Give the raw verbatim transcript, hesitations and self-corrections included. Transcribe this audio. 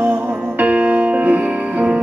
Mm.